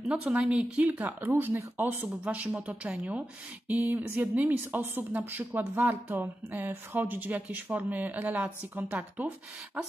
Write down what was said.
No co najmniej kilka różnych osób w waszym otoczeniu i z jednymi z osób na przykład warto wchodzić w jakieś formy relacji, kontaktów, a z